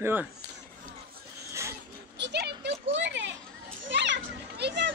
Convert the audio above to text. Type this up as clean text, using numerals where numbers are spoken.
Değil mi?